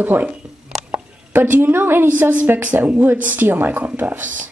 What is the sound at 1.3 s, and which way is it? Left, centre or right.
Speech, right.